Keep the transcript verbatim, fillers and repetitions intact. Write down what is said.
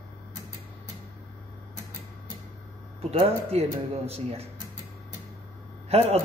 Bu da diğerine uygulanan sinyal. Her adım.